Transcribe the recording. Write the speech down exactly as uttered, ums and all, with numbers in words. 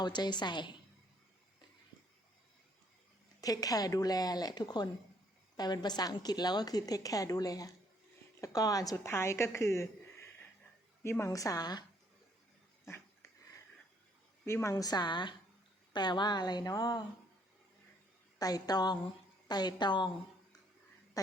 เอาใจใส่ take care ดูแลแหละทุกคน แปลเป็นภาษาอังกฤษแล้วก็คือ take care ดูแล แล้วก็อันสุดท้ายก็คือ วิมังสา วิมังสา แปลว่าอะไรเนาะไต่ตรอง ไต่ตรอง